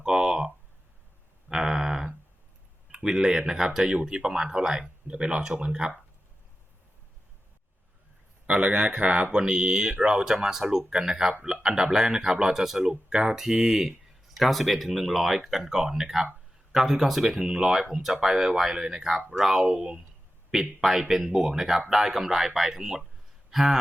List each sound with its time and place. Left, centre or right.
0.0 s a sound: centre
2.9 s speech: centre
8.4 s a man's voice: right; by 23.7 s centre